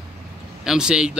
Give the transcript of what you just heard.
You know what I'm saying?